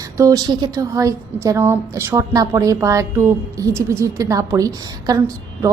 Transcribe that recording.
তো সেক্ষেত্রে হয় যেন শর্ট না পড়ে বা একটু হিজিবিজিতে না পড়ি, কারণ।